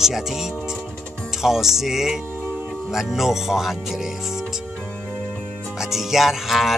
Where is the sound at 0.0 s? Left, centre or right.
Centre.